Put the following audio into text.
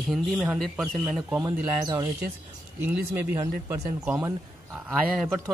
हिंदी में 100% मैंने कॉमन दिलाया था और HS English में भी 100% कॉमन आया है, पर थोड़ा।